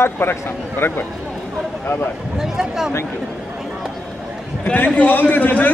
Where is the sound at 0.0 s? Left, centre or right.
Left.